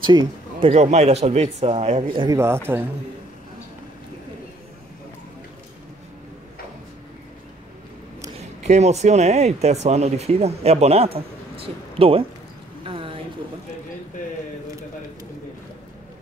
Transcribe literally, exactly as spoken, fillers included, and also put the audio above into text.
Sì, perché ormai la salvezza è arri- arrivata. Eh. Che emozione è il terzo anno di fila? È abbonata? Sì. Dove? Ah, in curva.